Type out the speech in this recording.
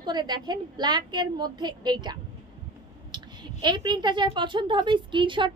করে দেখেন ব্ল্যাক এর মধ্যে এইটা, এই প্রিন্টটা যার পছন্দ হবে স্ক্রিনশট।